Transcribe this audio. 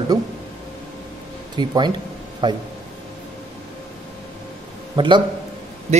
To 3.5। मतलब।